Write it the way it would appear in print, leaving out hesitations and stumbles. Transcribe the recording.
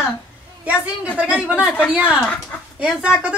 या सीम के तरकारी बना कनिया, एहन साग कतऽ।